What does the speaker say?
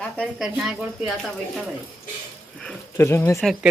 का करे, करिहाँ गोड़ पिराता, बैठा भाई। तो हमेशा।